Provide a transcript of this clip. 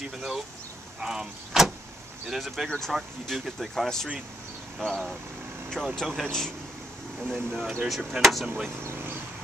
Even though it is a bigger truck, you do get the Class 3 trailer tow hitch, and then there's your pin assembly.